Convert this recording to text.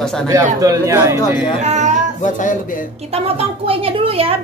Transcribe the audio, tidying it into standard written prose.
Lebih afdolnya ini. Ya. Buat saya lebih. Kita motong kuenya dulu ya.